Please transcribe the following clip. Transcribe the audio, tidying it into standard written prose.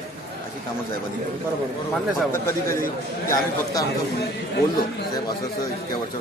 अशी कामं साहेबांनी केली. बरोबर, मान्य साहेब. फक्त कधी कधी की आम्ही फक्त आमचं बोललो, साहेब असं असं इतक्या वर्षात.